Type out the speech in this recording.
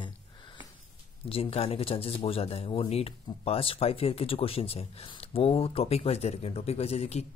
जिनका आने के चांसेस बहुत ज़्यादा हैं। वो NEET past 5 year के जो क्वेश्चंस हैं वो टॉपिक वाइज दे रखे हैं। टॉपिक वाइज जैसे कि।